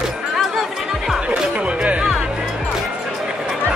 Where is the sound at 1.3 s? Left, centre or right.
Right.